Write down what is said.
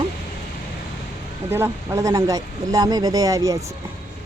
இதெல்லாம் வழுதனங்காய் எல்லாமே விதையாவியாச்சு.